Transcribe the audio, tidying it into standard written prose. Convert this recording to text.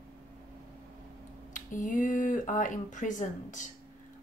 You are imprisoned.